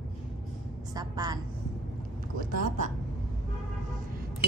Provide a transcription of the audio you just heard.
Japan của Top ạ.